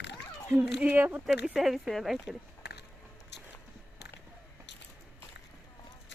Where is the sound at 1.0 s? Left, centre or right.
Right.